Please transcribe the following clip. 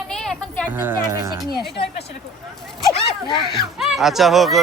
এখন চারজন আকাশে নিয়ে আসো। আচ্ছা হোক।